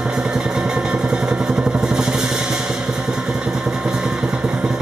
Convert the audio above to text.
(no speech)